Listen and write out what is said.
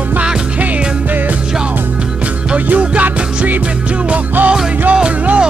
My candy jar. Oh, you got to treat me to all of your love.